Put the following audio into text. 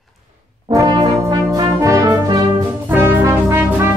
(no speech)